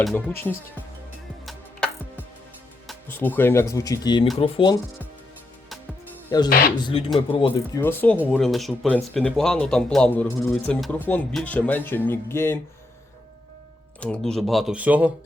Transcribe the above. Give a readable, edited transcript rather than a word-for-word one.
Гучність. Послухаємо, як звучить її мікрофон. Я вже з людьми проводив QSO, говорили, що в принципі непогано, там плавно регулюється мікрофон, більше, менше, mic gain. Дуже багато всього.